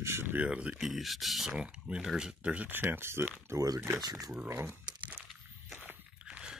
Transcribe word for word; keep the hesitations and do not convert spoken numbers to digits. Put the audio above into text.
It should be out of the east, so I mean, there's a, there's a chance that the weather guessers were wrong.